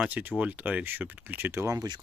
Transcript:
Вольт, а якщо підключити лампочку,